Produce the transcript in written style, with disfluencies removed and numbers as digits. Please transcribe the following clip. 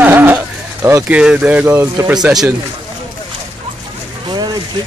Okay, there goes the procession.